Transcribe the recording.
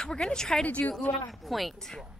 We're gonna try to do Ua Point.